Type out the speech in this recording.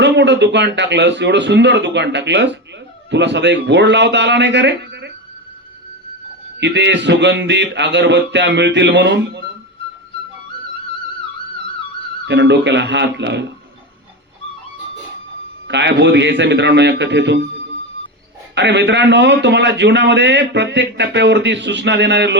मोठं दुकान टाकलंस, एवढं सुंदर दुकान टाकलंस, तुला सदा एक बोर्ड लावता आला नाही का रे, इथे सुगंधित अगरबत्त्या मिळतील म्हणून? त्यानं डोक्याला हात लावला. काय बोध घ्यायचा मित्रांनो या कथेतून? अरे मित्रांनो, तुम्हाला जीवनामध्ये प्रत्येक टप्प्यावरती सूचना देणारे लोक.